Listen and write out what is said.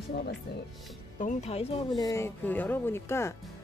심어봤어요. 너무 다이소 화분에 그 열어보니까.